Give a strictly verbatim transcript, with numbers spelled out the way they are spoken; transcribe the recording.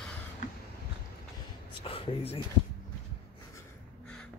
It's crazy.